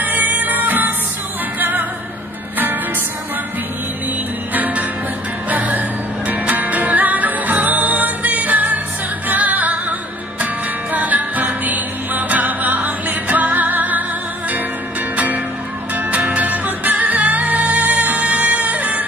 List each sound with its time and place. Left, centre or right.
0.0 s music: right
4.6 s music: right
15.1 s music: right